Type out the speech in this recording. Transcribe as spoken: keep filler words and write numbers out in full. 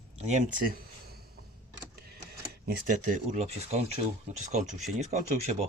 Niemcy. Niestety urlop się skończył, znaczy skończył się, nie skończył się, bo